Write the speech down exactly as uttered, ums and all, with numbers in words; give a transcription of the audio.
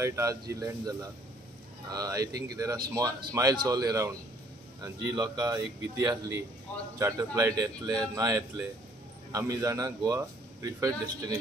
Flight आज जी land जाला, I think there are small smiles all around. जी लोकां एक भीती आसली, चार्टर फ्लायट येतले ना येतले, आमी जाणा गोवा प्रिफर्ड डेस्टिनेशन.